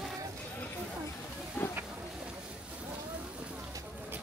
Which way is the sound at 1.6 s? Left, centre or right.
Left.